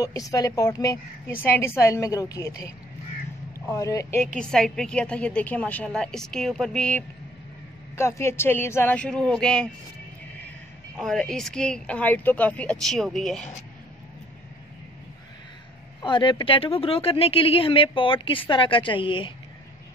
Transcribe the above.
इस वाले पॉट में ये सैंडी सॉइल में ग्रो किए थे और एक इस साइड पे किया था। ये देखिए माशाल्लाह इसके ऊपर भी काफ़ी अच्छे लीव्स आना शुरू हो गए हैं और इसकी हाइट तो काफ़ी अच्छी हो गई है। और पोटैटो को ग्रो करने के लिए हमें पॉट किस तरह का चाहिए?